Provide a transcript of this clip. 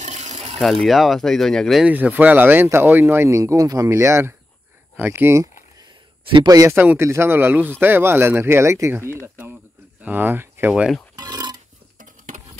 Calidad va a estar. Y doña Glenys se fue a la venta. Hoy no hay ningún familiar aquí. Sí, pues ya están utilizando la luz ustedes, va, la energía eléctrica. Sí, la estamos utilizando. Ah, qué bueno.